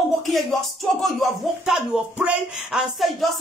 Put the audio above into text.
Working, you have struggled, you have worked hard, you have prayed, and said you just.